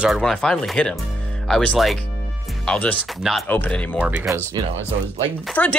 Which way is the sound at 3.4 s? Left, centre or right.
Left.